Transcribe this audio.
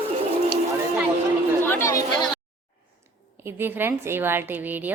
ఇది ఫ్రెండ్స్ ఇవాళ వీడియో.